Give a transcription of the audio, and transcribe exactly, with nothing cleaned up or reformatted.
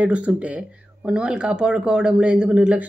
ఏడుస్తుంటే ఉన్న వాళ్ళు కాపాడుకోవడంలో ఎందుకు నిర్లక్ష్యం?